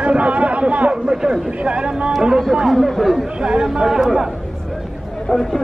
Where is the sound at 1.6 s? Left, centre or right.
Right.